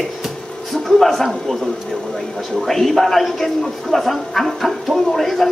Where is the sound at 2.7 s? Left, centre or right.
Centre.